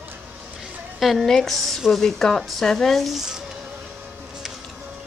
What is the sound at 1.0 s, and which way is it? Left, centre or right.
Speech, centre.